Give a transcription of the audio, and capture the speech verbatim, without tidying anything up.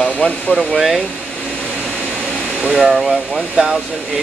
Uh, one foot away. We are at one thousand eight.